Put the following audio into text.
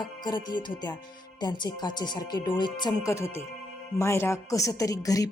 करत येत होत्या. त्यांचे काचेसारखे डोळे चमकत होते. मायरा कसं तरी घरी.